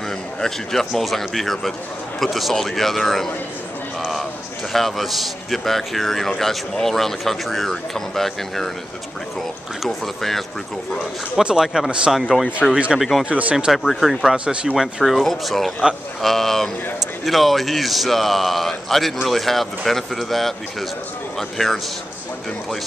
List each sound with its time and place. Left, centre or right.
0.4 s a man's voice: centre
4.0 s a sound: centre
4.7 s a man's voice: centre
9.8 s a man's voice: centre
11.7 s speech: centre
12.1 s a man's voice: centre
12.7 s speech: right
13.7 s a man's voice: centre
14.2 s speech: right
14.8 s a man's voice: centre